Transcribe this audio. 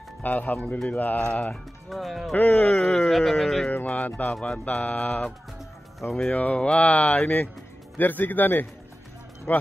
Alhamdulillah. Mantap, mantap. Omio, wah ini jersey kita nih. Wah.